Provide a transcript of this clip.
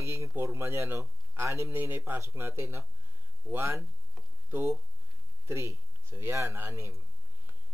Magiging forma niya, no? Anim na yung naipasok natin, no? 1, 2, 3. So, yan, anim.